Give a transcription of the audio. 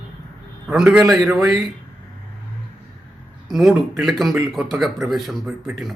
2023 telecom bill కొత్తగా ప్రవేశం పెట్టిన.